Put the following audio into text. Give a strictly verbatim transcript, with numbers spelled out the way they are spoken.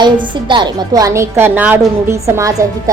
ಆಯೋಜಿಸಿದ್ದಾರೆ ಮತ್ತು ಅನೇಕ ನಾಡು ನುಡಿ ಸಮಾಜ ಹಿತ.